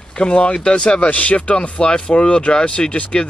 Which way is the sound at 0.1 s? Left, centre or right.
Left.